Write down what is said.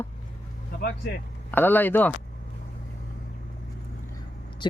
ಸಬಾಕ್ಷಿ. ಅದಲ್ಲ ಇದು.